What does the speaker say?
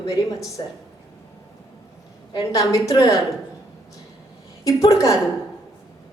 Very much sir. And నా మిత్రురాలు, ఇప్పుడు కాదు.